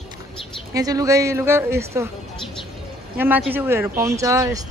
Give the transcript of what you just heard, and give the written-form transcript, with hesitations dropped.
यहाँ चाहिँ लुगै लुगा यस्तो। यहाँ माथि चाहिँ उयोहरू पाउँछ।